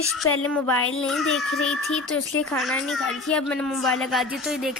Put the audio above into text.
पहले मोबाइल नहीं देख रही थी तो इसलिए खाना नहीं खा रही थी, अब मैंने मोबाइल लगा दिया तो ये देख।